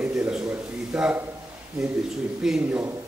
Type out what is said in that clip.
Né della sua attività né del suo impegno.